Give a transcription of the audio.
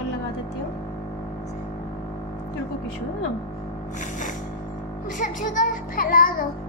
लगा देती हूँ। रुको किशोर, सब जगह फैला दो।